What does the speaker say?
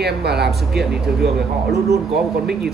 Em mà làm sự kiện thì thường thường là họ luôn luôn có một con mic như.